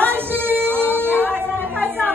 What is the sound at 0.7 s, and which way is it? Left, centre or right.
Music, left.